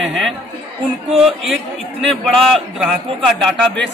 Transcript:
हैं, उनको एक इतने बड़ा ग्राहकों का डाटाबेस।